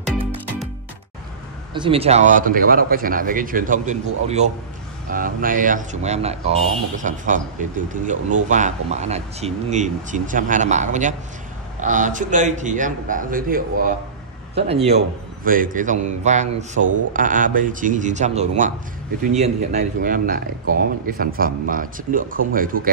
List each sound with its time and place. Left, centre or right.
1.7 s speech: centre